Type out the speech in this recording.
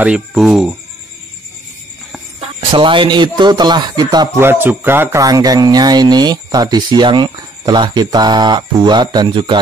Selain itu telah kita buat juga kerangkengnya ini, tadi siang telah kita buat dan juga